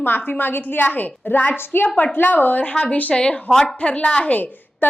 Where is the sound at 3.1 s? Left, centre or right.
Left.